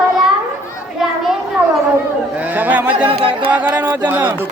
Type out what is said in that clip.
হলাম গ্রামের নববধূ। সবাই আমার জন্য দোয়া করেন, ওর জন্য।